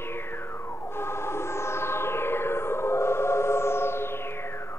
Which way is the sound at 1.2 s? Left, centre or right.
Left.